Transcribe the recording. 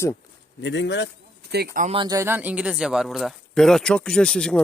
Ne dedin Berat? Bir tek Almanca ile İngilizce var burada. Berat, çok güzel sesin var.